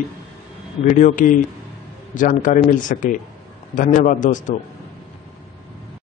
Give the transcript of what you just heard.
Video की जानकारी मिल सके। धन्यवाद दोस्तों।